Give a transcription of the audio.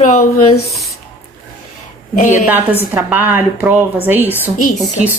Provas. Datas de trabalho, provas, é isso? Isso. O que